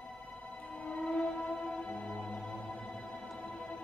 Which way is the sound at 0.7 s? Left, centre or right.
Left.